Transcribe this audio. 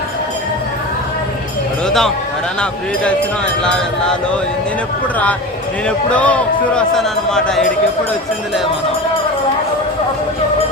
అడుగుదాం ఎవరైనా ఫ్రీ దర్శనం ఎలా వెళ్ళాలో. నేను ఎప్పుడో ఒకసారి వస్తానన్నమాట, ఇక్కడికి ఎప్పుడు వచ్చింది లేదు మనం.